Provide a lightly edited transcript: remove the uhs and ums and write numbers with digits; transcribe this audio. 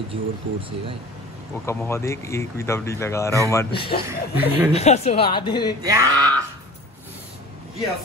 जोर तोड़ से भाई। वो कम देख, एक भी दम नहीं लगा रहा हूँ मन। स्वाद है।